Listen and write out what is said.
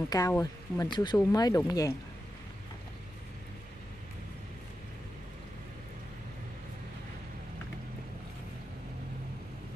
Cao rồi, mình su su mới đụng vàng.